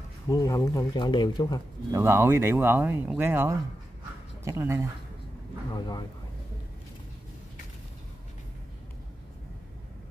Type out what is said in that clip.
Không cho đều chút hả? Được rồi, đều rồi, ok rồi. Chắc lên đây nè. Rồi rồi.